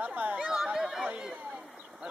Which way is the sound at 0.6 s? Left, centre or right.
Centre.